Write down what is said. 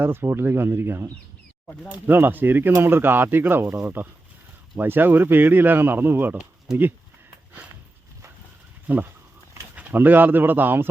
വേറെ സ്പോട്ടിലേക്ക് വന്നിരിക്കുകയാണ്. ഇതാണോ ശരിക്കും നമ്മളൊരു കാട്ടിക്കട പോട്ടോ കേട്ടോ. വൈശാഖ് ഒരു പേടിയില്ല അങ്ങ് നടന്നു പോകാ കേട്ടോ. എനിക്ക് കണ്ടോ, പണ്ട് കാലത്ത് ഇവിടെ താമസം.